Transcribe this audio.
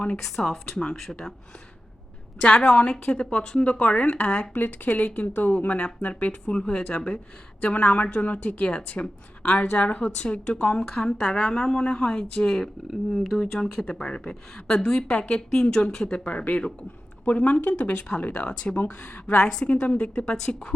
অনেক সফট মাংসটা। যারা অনেক খেতে পছন্দ করেন, এক প্লেট খেলেই কিন্তু মানে আপনার পেট ফুল হয়ে যাবে, যেমন আমার জন্য ঠিকই আছে। আর যারা হচ্ছে একটু কম খান তারা আমার মনে হয় যে দুইজন খেতে পারবে, বা দুই প্যাকেট তিনজন খেতে পারবে, এরকম পরিমাণ কিন্তু বেশ ভালোই দেওয়া আছে। এবং রাইসে কিন্তু আমি দেখতে পাচ্ছি খুব।